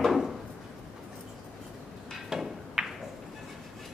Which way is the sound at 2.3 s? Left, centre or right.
Centre.